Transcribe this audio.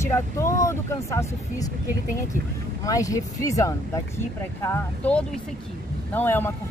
Tirar todo o cansaço físico que ele tem aqui. Mas refrisando, daqui pra cá, todo isso aqui não é uma